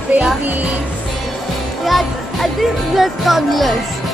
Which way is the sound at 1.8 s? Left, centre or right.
Centre.